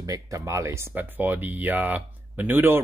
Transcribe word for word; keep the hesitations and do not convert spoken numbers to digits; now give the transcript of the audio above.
Make tamales. But for the uh, menudo.